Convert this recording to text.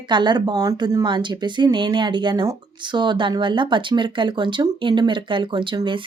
Colour బాగుంటుంది మా అని చెప్పేసి నేనే అడిగాను. సో దానివల్ల పచ్చిమిరపకాయలు కొంచెం, ఎండుమిరపకాయలు కొంచెం వేసి.